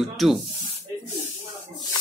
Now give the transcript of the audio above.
2.